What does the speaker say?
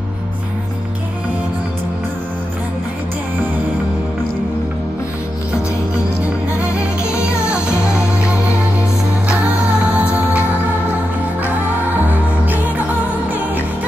사는 게 문득 불안할 때 곁에 있는 나를 기억해. 비가 온 뒤.